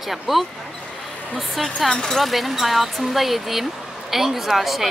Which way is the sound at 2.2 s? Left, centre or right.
Centre.